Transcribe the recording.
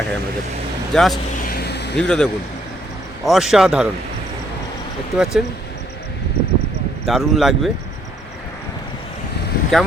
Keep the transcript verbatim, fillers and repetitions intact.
দেখাই আপনাদের, জাস্ট ভিউটা দেখুন, অসাধারণ, দেখতে পাচ্ছেন, দারুণ লাগবে। কেমন।